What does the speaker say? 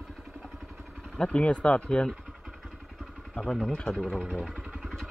Ngatinge start hian ava nung tha duh lo ve.